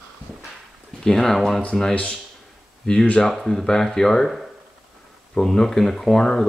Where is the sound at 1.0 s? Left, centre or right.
Centre.